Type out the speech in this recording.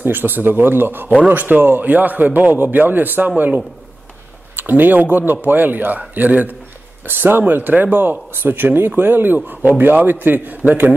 Što se dogodilo. Ono što Jahve Bog objavljuje Samuelu nije ugodno po Elija, jer je Samuel trebao svećeniku Eliju objaviti neke